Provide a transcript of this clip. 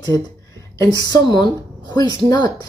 And someone who is not.